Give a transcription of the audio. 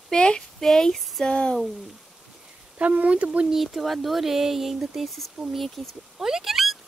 Perfeição! Tá muito bonito, eu adorei. Ainda tem esse espuminha aqui em cima. Olha que lindo!